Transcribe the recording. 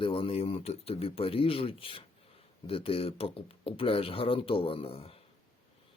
Де вони йому тобі поріжуть, де ти купляєш гарантовано.